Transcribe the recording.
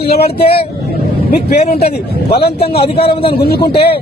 నిలబడితే మీకు పేరుంటది. బలవంతంగా అధికారం దాన్ని గుంజుకుంటే.